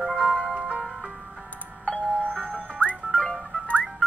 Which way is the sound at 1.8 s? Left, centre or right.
Centre.